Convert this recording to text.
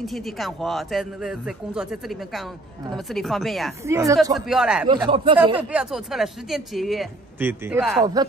天地干活，在那个在工作，在这里面干，那么这里方便呀。车子不要了，车费不要坐车了，时间节约。对对。对吧？钞票。